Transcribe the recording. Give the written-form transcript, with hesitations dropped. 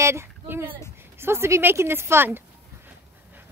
You're supposed to be making this fun.